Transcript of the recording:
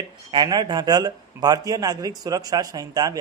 NR Dhadhal, ભારતીય નાગરિક સુરક્ષા સંહિતા.